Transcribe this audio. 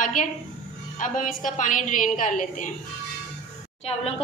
आ गया। अब हम इसका पानी ड्रेन कर लेते हैं। चावलों का।